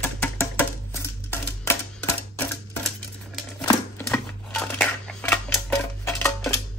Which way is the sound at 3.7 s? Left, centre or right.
Centre.